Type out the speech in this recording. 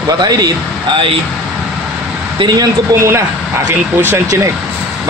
What I did ay tiningnan ko po muna. Akin po siyang chinek.